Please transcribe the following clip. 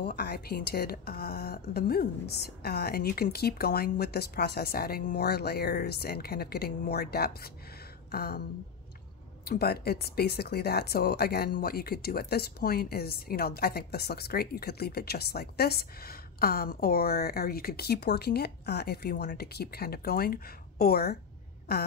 I painted the moons, and you can keep going with this process, adding more layers and kind of getting more depth. But it's basically that. So again, what you could do at this point is, I think this looks great. You could leave it just like this, or you could keep working it if you wanted to keep kind of going, or